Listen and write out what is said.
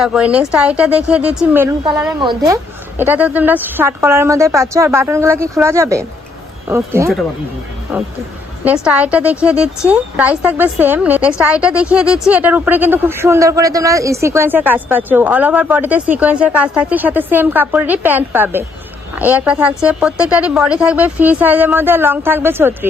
করে নেক্সট আরেকটা দেখিয়ে দিচ্ছি মেরুন কালারের মধ্যে। এটাতেও তোমরা শার্ট কলারের মধ্যে পাচ্ছ। আর বাটনগুলো কি খোলা যাবে? ওকে। তিন চারটা বাটন খোলা। ওকে, নেক্সট আরেকটা দেখিয়ে দিচ্ছি, প্রাইস থাকবে সেম। নেক্সট আরেকটা দেখিয়ে দিচ্ছি, এটার উপরে কিন্তু খুব সুন্দর করে তোমরা সিকোয়েন্সের কাজ পাচ্ছ। অল ওভার বডিতে সিকোয়েন্সের কাজ থাকছে, সাথে সেম কাপড়েরই প্যান্ট পাবে। এই একটা থাকছে, প্রত্যেকটারই বডি থাকবে ফ্রি সাইজের মধ্যে, লং থাকবে 36।